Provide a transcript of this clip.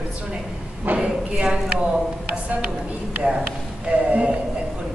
Persone che hanno passato una vita con